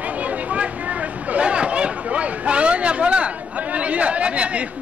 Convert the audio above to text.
Doña Pola. Happy New Year.